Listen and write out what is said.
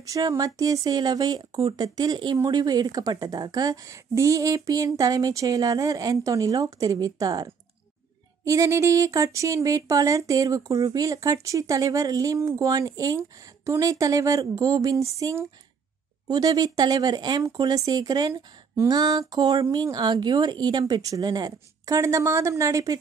மத்திய செயலவை கூட்டத்தில் இம்முடிவு எடுக்கப்பட்டதாக DAPயின் தலைமைச் செயலாளர் அந்தோனி லோக் தெரிவித்தார். இதனிடையே கட்சியின் வேட்பாளர் தேர்வுக்குழுவில் கட்சி தலைவர் லிம் குவான் எங், துணைத் தலைவர் கோபிந்த் சிங், உதவித் தலைவர் எம் குலசேகரன், ஙா கோர்மிங் ஆகியோர் இடம்பெற்றுள்ளனர். கடந்த மாதம் நடைபெற்ற